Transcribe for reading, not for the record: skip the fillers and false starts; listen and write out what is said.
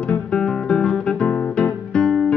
(no speech)